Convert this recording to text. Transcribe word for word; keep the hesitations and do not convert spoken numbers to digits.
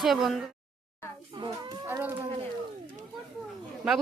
বন্ধু। বাবু।